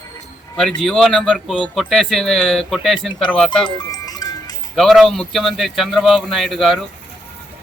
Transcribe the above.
మరి GO number కొట్టేసిన తర్వాత గౌరవ ముఖ్యమంత్రి చంద్రబాబు నాయుడు గారు.